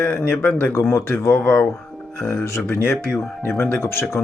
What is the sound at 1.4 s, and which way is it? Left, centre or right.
Speech, left.